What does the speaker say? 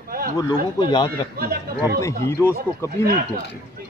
वो लोगों को याद रखती हैं, वो अपने हीरोज़ को कभी नहीं भूलती।